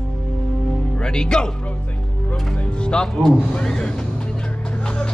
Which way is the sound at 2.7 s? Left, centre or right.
Left.